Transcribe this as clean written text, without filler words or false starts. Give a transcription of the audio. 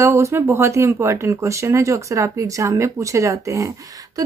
उसमें बहुत ही important question है जो अक्सर आपके एग्जाम में पूछे जाते हैं। तो।